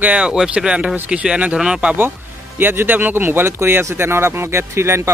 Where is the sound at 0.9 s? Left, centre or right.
Centre.